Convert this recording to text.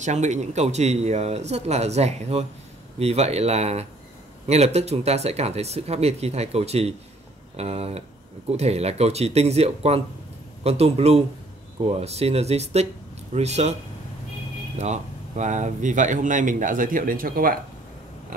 Trang bị những cầu chì rất là rẻ thôi. Vì vậy là ngay lập tức chúng ta sẽ cảm thấy sự khác biệt khi thay cầu chì. Cụ thể là cầu chì tinh diệu Quantum Blue của Synergistic Research. Đó, và vì vậy hôm nay mình đã giới thiệu đến cho các bạn.